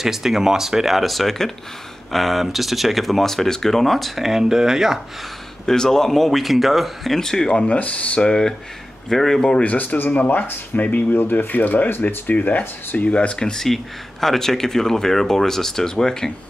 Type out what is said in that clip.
Testing a MOSFET out of circuit, just to check if the MOSFET is good or not. And yeah, there's a lot more we can go into on this. So variable resistors and the likes, maybe we'll do a few of those. Let's do that so you guys can see how to check if your little variable resistor is working.